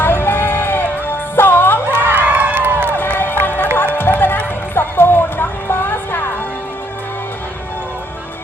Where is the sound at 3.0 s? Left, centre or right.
Left.